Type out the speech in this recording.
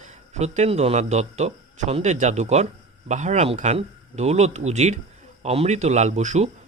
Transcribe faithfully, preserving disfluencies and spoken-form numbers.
সত্যেন্দ্রনাথ দত্ত, ছন্দের জাদুকর, বাহরাম খান, দৌলত উজির, অমৃতলাল বসু।